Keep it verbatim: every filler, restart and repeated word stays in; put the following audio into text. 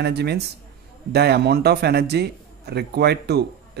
Energy means the amount of energy required to.